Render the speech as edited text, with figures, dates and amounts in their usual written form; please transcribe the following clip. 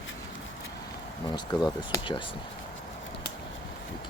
Можна сказати, сучасні. Які